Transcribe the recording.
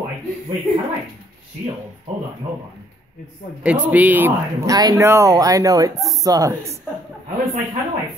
Wait, how do I shield? Hold on, hold on. It's like It's B. God. I know, it sucks. I was like, how do I